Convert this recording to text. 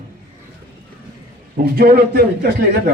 ఉద్యోగులు వస్తే ఇంట్రెస్ట్ లేదు కదా.